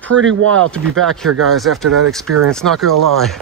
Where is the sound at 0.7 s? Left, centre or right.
Centre.